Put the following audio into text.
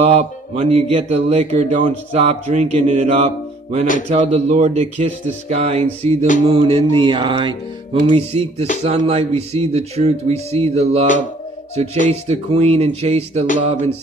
Up. When you get the liquor, don't stop drinking it up. When I tell the Lord to kiss the sky and see the moon in the eye. When we seek the sunlight, we see the truth, we see the love. So chase the queen and chase the love and